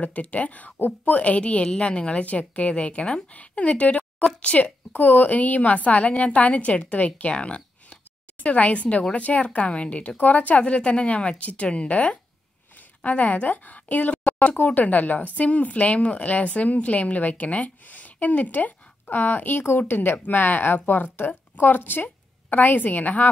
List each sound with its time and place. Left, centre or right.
0.0 s a woman's voice: left